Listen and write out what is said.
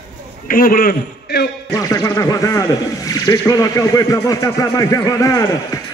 Ô Bruno, eu volto agora na rodada. Tem que colocar o boi pra voltar pra mais uma rodada.